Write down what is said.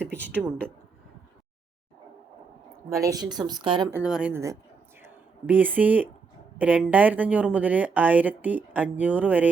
വികസിപ്പിച്ചിട്ടുമുണ്ട്. Malaysian സംസ്കാരം എന്ന് പറയുന്നത് BC 2500 മുതൽ 1500 വരെ.